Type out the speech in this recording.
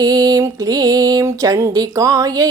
க்ளீம் க்ளீம் சண்டிகாயை.